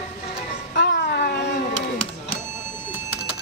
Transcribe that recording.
Ah.